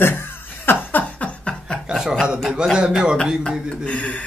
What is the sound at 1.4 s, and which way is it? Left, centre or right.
Chuckle, centre.